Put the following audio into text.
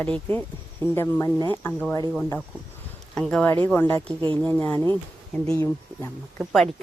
അംഗവാടിക്ക് എന്റെ ഉമ്മ എന്നെ അങ്കവാടി കൊണ്ടാക്കും. അങ്കവാടി കൊണ്ടാക്കി കഴിഞ്ഞാൽ ഞാൻ എന്ത് ചെയ്യും, നമുക്ക്.